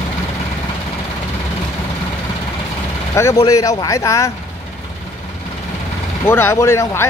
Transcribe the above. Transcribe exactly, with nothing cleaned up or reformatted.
Cái bô ly đâu phải ta? Mua rồi bô ly đâu phải.